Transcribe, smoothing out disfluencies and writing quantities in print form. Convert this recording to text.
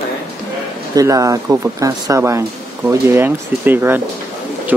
Đây là khu vực sa bàn của dự án City Grand.